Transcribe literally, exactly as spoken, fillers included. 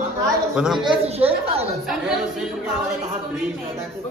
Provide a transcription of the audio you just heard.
Foi não? Desse jeito, Naila. É, eu sei porque ela tava triste, ela tava com